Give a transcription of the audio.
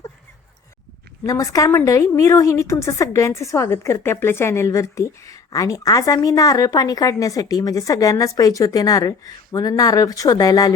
नमस्कार मंडळी, मी रोहिणी तुमचं सगळ्यांचं स्वागत करते आपल्या चॅनेलवरती. आणि आज आम्ही नारळ पाणी काढण्यासाठी, म्हणजे सगळ्यांनाच प्यायचे होते नारळ, म्हणून नारळ शोधायला आलो.